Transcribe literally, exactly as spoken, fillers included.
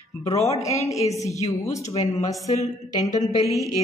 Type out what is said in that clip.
Broad end is used when muscle tendon belly